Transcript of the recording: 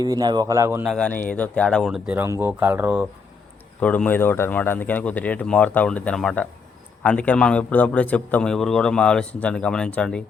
ఇవి నావి ఒకలాగా ఉన్నా కానీ ఏదో తేడా ఉండుద్ది, రంగు, కలరు, తొడుము ఏదో ఒకటి అనమాట. అందుకని కొద్ది రేటు మారుతూ ఉండుద్ది అనమాట. అందుకని మనం ఎప్పటికప్పుడే చెప్తాము, ఎవరు కూడా ఆలోచించండి, గమనించండి.